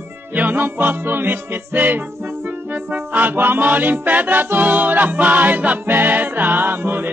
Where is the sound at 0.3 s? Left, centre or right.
Right.